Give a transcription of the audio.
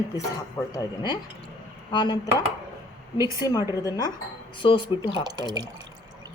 Piece ಹಾಕ್ಕೊಳ್ತಾ ಇದ್ದೀನಿ. ಆನಂತರ ಮಿಕ್ಸಿ ಮಾಡಿರೋದನ್ನು ಸೋಸ್ಬಿಟ್ಟು ಹಾಕ್ತಾಯಿದ್ದೀನಿ.